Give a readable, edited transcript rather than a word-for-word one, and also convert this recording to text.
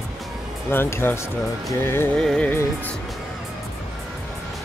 Lancaster Gate.